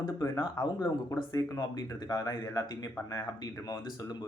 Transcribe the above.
வந்து பார்த்தீங்கன்னா அவங்கள உங்க கூட சேர்க்கணும் அப்படின்றதுக்காக தான் இது எல்லாத்தையுமே பண்ணேன் அப்படின்ற மாதிரி வந்து சொல்லும்போது.